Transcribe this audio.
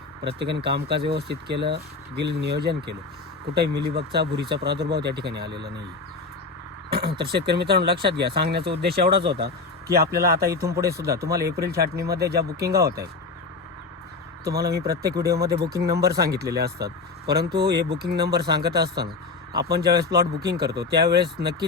प्रत्येकाने कामकाज व्यवस्थित केलं, दिल नियोजन केलं, कुठेही मिलीबगचा, भुरीचा प्रादुर्भाव त्या ठिकाणी आलेला नाही. तर शेतकरी मित्रांनो, लक्षात घ्या, सांगण्याचा उद्देश एवढाच होता की आपल्याला आता इथून पुढे सुद्धा तुम्हाला एप्रिल छाटणीमध्ये ज्या बुकिंगा होत आहेत, तुम्हाला मी प्रत्येक व्हिडिओमध्ये बुकिंग नंबर सांगितलेले असतात. परंतु हे बुकिंग नंबर सांगत असताना आपण ज्यावेळेस प्लॉट बुकिंग करतो त्यावेळेस नक्की.